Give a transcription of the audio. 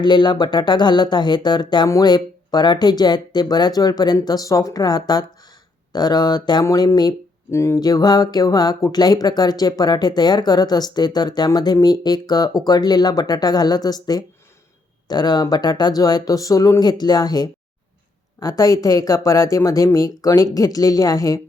उकडलेला बटाटा घालत आहे, तर त्यामुळे पराठे जे आहेत ते बऱ्याच वेळपर्यंत सॉफ्ट राहतात. तर त्यामुळे मी जेव्हा केव्हा कुठल्याही प्रकारचे पराठे तयार करत असते तर त्यामध्ये मी एक उकडलेला बटाटा घालत असते. तर बटाटा जो आहे तो सोलून घेतला आहे. आता इथे एका परातीमध्ये मी कणिक घेतलेली आहे.